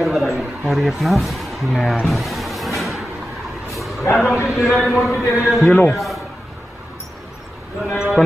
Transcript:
और ये अपना नया है। ये लो।